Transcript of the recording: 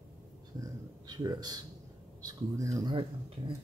So make sure that's screwed in right. Okay.